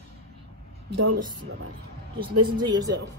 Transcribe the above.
Don't listen to nobody. Just listen to yourself.